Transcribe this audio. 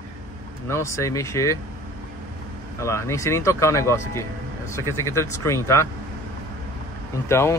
Não sei mexer. Olha lá, nem sei nem tocar o negócio aqui. Isso aqui é touchscreen, tá? Então,